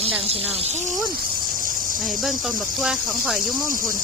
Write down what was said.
ดังพี่น้องพูน ให้เบิ่งต้นบักทั่วของข่อยอยู่มุมพุ่น